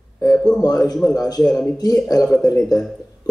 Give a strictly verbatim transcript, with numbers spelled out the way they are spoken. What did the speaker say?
Euh, pour moi, le jumelage est l'amitié et la fraternité.